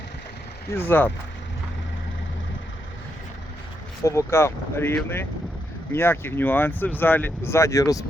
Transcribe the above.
І зад. По бокам рівний, ніяких нюансів, ззаді.